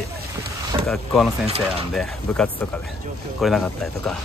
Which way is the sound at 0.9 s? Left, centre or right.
Centre.